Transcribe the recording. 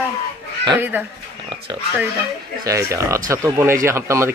হ্যাঁ? তরিদা। আচ্ছা আচ্ছা। তরিদা। চাহিদা। আচ্ছা, তো বোন, এই যে আপনার আমাদের।